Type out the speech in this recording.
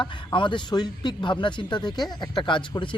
আমাদের শৈল্পিক ভাবনা চিন্তা থেকে একটা কাজ করেছি।